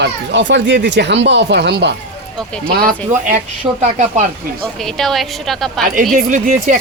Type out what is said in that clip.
Piece offer দিয়ে দিচ্ছি, হাম্বা অফার, হাম্বা। ওকে, ঠিক আছে। মাত্র 100 টাকা পার পিস। ওকে, এটাও 100 টাকা পার পিস। আর এই যে এগুলো দিয়েছি।